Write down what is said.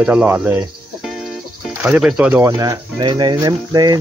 ยตลอดเลย เขาจะเป็นตัวโดนนะใน